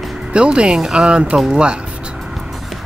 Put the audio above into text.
Building on the left.